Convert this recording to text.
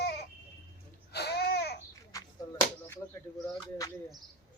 1 లక్ష లోపల కట్టి కూడా.